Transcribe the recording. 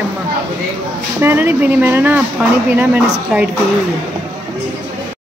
मैंने नहीं पीनी, मैंने ना पानी पीना, मैंने स्प्राइट पी हुई है।